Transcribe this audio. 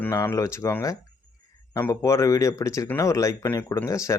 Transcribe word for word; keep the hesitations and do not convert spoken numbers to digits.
ஆனில் வச்சுக்கோங்க. நம்ம போடுற வீடியோ பிடிச்சிருக்குன்னா ஒரு லைக் பண்ணி கொடுங்க, ஷேர்.